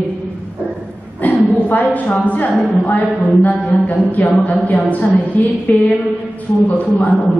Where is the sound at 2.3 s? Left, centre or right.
Left.